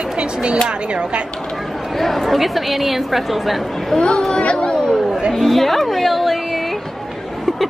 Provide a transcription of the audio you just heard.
Pinch and then you out of here, okay? We'll get some Auntie Anne's pretzels then. Ooh. Yeah, really?